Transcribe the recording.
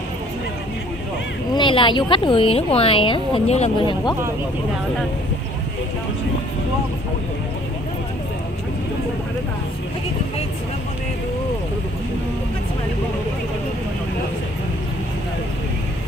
Này là du khách người nước ngoài á, hình như là người Hàn Quốc.